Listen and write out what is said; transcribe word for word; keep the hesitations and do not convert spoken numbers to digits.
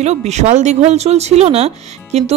বিশাল দীঘল চুল ছিল না, কিন্তু।